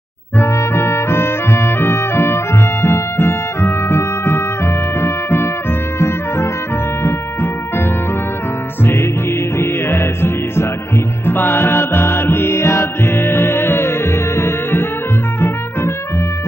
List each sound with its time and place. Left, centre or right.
0.4 s music: left
5.9 s trumpet: left
9.6 s music: left